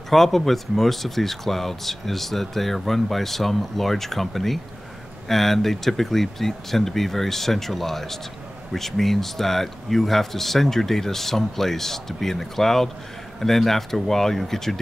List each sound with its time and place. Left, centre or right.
0.1 s a man's voice: centre